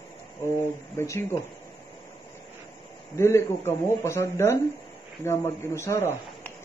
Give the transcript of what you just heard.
O 25. Dili ko kamo pasagdan nga mag-inusara.